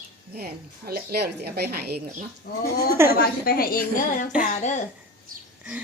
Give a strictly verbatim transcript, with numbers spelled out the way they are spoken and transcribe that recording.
แม่นเอาแล้วแล้วสิเอาไปหาเองหรอกเนาะ โอ้แต่ว่าสิไปให้เองเด้อน้องสาเด้อ